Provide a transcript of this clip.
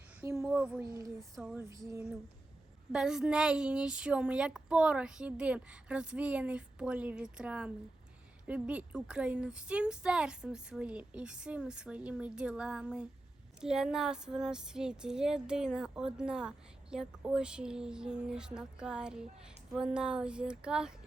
і мову її солов'їну. Без неї нічому, як порох і дим, розвіяний в полі вітрами. Любіть Україну всім серцем своїм і всіми своїми ділами. Для нас вона в світі єдина одна, як очі її ніжнокарі. Вона у зірках.